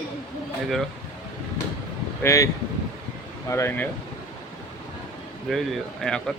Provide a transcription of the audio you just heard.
મિત્રો, એ મારા એને જોઈ લ્યો અહીંયા.